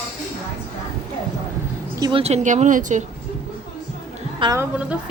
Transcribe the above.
কি বলছেন, কেমন হয়েছে? আর আমার বোন তো।